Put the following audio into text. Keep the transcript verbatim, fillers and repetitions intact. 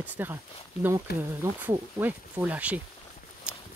cetera. Donc, euh, donc faut, ouais, faut lâcher.